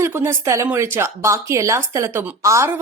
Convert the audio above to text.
നിൽക്കുന്ന സ്ഥലമൊഴിച്ച് ബാക്കി എല്ലാ സ്ഥലത്തും 6.